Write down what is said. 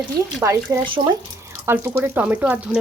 দিয়ে বাড়ি ফেরার সময় অল্প করে টমেটো আর ধনে।